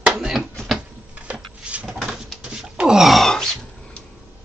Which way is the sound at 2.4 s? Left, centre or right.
Centre.